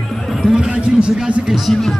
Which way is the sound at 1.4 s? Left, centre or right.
Centre.